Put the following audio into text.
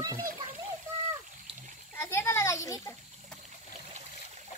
Haciendo la gallinita.